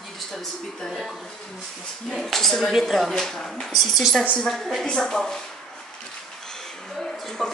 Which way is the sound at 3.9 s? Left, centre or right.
Centre.